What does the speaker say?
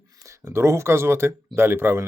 Дорогу вказувати. Далі правильно.